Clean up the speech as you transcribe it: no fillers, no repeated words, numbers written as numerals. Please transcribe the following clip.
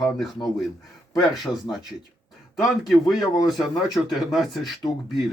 Поганих новин. Перша, значить, танків виявилося на 14 штук більше.